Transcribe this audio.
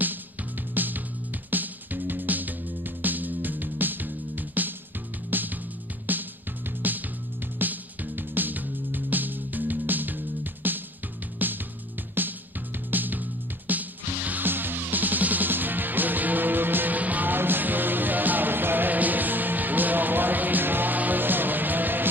With you looking my truth on our face, we are working on our face.